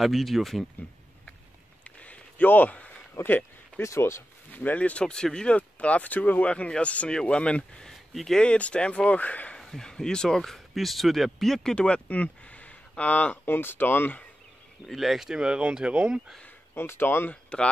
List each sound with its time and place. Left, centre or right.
0.0 s speech: centre
1.9 s a sound: left
4.5 s a sound: left
4.7 s speech: left
5.6 s speech: left
6.5 s speech: left
7.8 s speech: centre
8.4 s speech: left
9.6 s speech: centre
11.7 s speech: left
13.5 s speech: left
14.9 s speech: centre; by 16.2 s right
16.7 s speech: left
17.3 s speech: left